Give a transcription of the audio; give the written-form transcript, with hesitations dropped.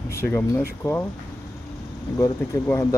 Chegamos na escola. Agora tem que aguardar.